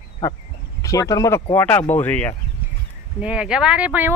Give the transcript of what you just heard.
આ ખેતરમાં તો કોટા બહુ છે યાર. ને ગવારે પણ.